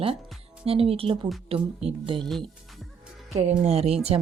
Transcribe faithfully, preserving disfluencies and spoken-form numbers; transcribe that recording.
ഞാൻ വീട്ടിൽ പുട്ടും ഇഡ്ഡലി, കിഴങ്ങ് കറി.